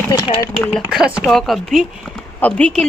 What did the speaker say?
तो शायद गुल्लक का स्टॉक अभी के।